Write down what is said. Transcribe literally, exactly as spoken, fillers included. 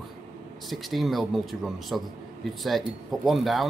sixteen mil multi-runs. So you'd say you'd put one down.